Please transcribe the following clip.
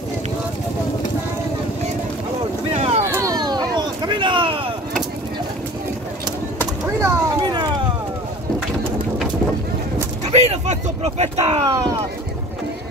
Vamos, camina. ¡Vamos, camina! ¡Camina! ¡Camina! ¡Camina, falso profeta!